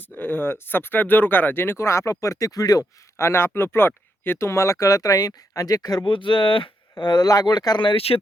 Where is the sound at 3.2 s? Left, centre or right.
Left.